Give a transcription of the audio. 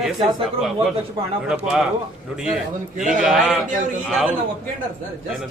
ಶಾಸಕರು 30 ಲಕ್ಷ ರೂಪಾಯಿ ಹಣ ನೋಡಪ್ಪ, ನೋಡಿ ಈಗ ಒಪ್ಕೊಂಡಾರ ಸರ್.